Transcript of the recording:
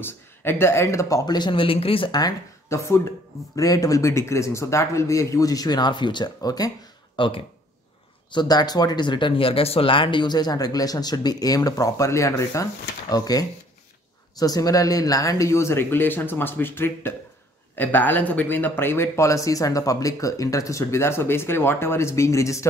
At the end, the population will increase and the food rate will be decreasing. So that will be a huge issue in our future. Okay. Okay. So that's what it is written here, guys. So land usage and regulations should be aimed properly and written. Okay. So similarly, land use regulations must be strict. A balance between the private policies and the public interest should be there. So basically, whatever is being registered